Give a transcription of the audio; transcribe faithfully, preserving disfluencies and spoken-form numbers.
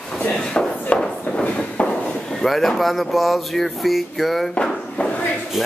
Right up on the balls of your feet, good.